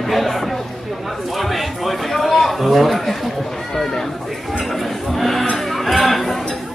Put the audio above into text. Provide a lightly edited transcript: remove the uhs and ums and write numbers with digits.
Boy band, boy band. Boy band.